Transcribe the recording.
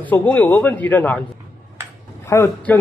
手工有个问题在哪儿？还有将。